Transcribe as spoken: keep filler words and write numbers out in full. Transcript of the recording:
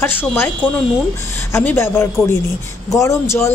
সময় কোনো নুন আমি ব্যবহার করিনি। গরম জল।